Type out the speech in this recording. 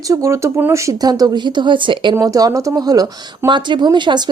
কিছু গুরুত্বপূর্ণ সিদ্ধান্ত গৃহীত হয়েছে। এর মধ্যে অন্যতম হল মাতৃভূমি।